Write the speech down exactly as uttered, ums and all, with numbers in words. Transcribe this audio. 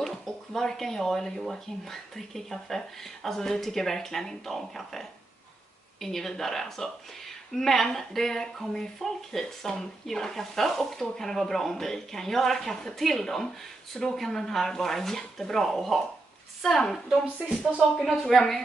Och varken jag eller Joakim dricker kaffe. Alltså vi tycker verkligen inte om kaffe. Inget vidare alltså. Men det kommer ju folk hit som gillar kaffe och då kan det vara bra om vi kan göra kaffe till dem. Så då kan den här vara jättebra att ha. Sen, de sista sakerna tror jag med.